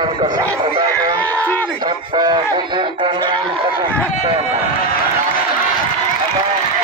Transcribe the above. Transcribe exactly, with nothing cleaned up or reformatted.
Kasih pertama, Jepang gugur satu.